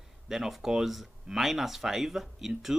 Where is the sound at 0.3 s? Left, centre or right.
Centre.